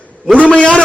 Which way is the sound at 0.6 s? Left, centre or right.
Left.